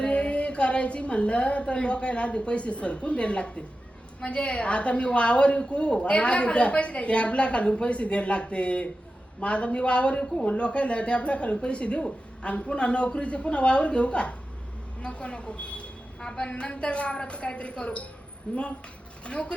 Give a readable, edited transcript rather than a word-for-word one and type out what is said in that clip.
करायची म्हणलं तर लोकायला आधी पैसे सरकून द्यायला लागते. म्हणजे आता मी वावर विकू आणि आधी टेबला खालून पैसे द्यायचे. टॅबला खालून पैसे द्यायला लागते. मग आता मी वावर विकू, लोकायला टॅबला खालून पैसे देऊ आणि पुन्हा नोकरीचे पुन्हा वावर घेऊ का? नको नको, आपण नंतर वावराचं काहीतरी करू. मग. नोकरी.